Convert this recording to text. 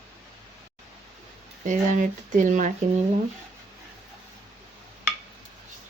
এই যে আমি একটু তেল মাখিয়ে নিলাম।